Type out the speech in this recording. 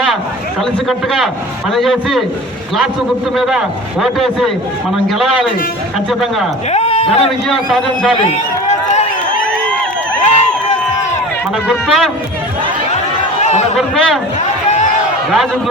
కలిసికట్టుగా పనిచేసి గ్లాసు గుర్తు మీద ఓటేసి మనం గెలవాలి. ఖచ్చితంగా ఘన విజయం సాధించాలి. మన గుర్తు గాజు.